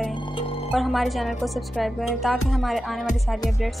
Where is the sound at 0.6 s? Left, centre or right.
Centre.